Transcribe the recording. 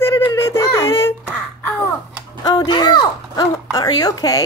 Oh. Oh dear. Ow. Oh, are you okay?